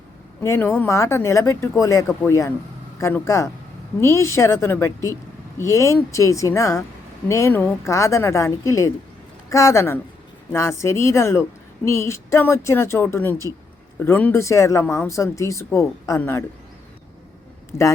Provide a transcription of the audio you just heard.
నేను మాట నిలబెట్టుకోలేకపోయాను. కనుక నీ షరతును బట్టి ఏం చేసినా నేను కాదనడానికి లేదు, కాదనను. నా శరీరంలో నీ ఇష్టమొచ్చిన చోటు నుంచి 2 సేర్ల మాంసం తీసుకో అన్నాడు.